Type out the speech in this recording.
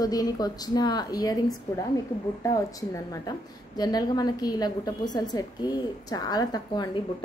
So దీనికి వచ్చిన ear rings కూడా మీకు బుట్ట వచ్చిందనమాట. జనరల్గా మనకి ఇలా గుట్టపూసల సెట్కి చాలా తక్కువ అండి బుట్ట.